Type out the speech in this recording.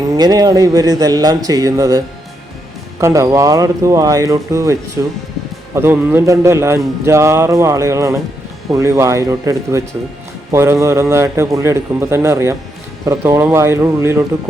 എങ്ങനെയാണ് ഇവരിതെല്ലാം ചെയ്യുന്നത്? കണ്ടോ, വാളെടുത്ത് വായിലോട്ട് വെച്ചു. അതൊന്നും രണ്ടല്ല, 5-6 വാളുകളാണ് പുള്ളി വായിലോട്ട് എടുത്ത് വെച്ചത്. ഓരോന്നോരോന്നായിട്ട് പുള്ളി എടുക്കുമ്പോൾ തന്നെ അറിയാം എത്രത്തോളം വായിലുള്ളിലോട്ട്.